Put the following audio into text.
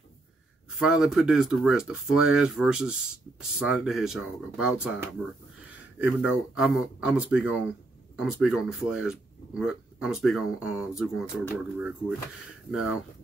Finally put this to rest. The Flash versus Sonic the Hedgehog. About time, bro. Even though I'm gonna speak on the Flash, but I'm gonna speak on Zuko and Todoroki real quick. Now,